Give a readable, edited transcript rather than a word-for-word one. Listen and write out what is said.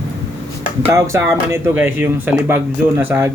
Ang tawag sa amin ito guys, yung salibagyo na saging.